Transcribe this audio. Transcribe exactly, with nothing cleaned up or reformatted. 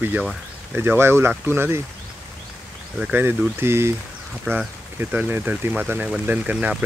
જવા એ જવા એવું લાગતું નથી. એટલે કંઈ નહીં, દૂરથી આપણા ખેતરને, ધરતી માતાને વંદન કરીને આપણે.